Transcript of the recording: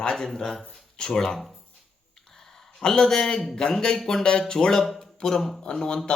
ರಾಜೇಂದ್ರ ಚೋಳ. ಅಲ್ಲದೆ ಗಂಗೈಕೊಂಡ ಚೋಳಪುರಂ ಅನ್ನುವಂಥ